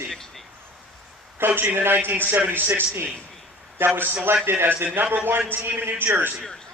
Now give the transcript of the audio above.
Coaching the 1976 team that was selected as the number one team in New Jersey.